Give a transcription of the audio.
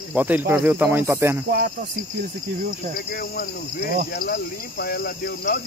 Bota ele pra ver o tamanho da tua perna. 4 a 5 quilos isso aqui, viu, chefe? Eu peguei uma no verde, ela limpa, ela deu 9.